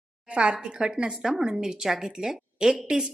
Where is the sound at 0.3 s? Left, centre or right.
Right.